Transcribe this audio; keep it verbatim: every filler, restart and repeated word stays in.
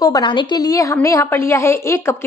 को बनाने के लिए हमने यहाँ पर लिया है एक कप के।